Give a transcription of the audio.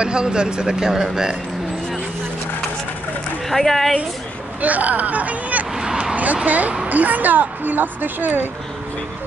And hold on to the camera a bit. Hi guys. You okay? You stuck. You lost the shoe.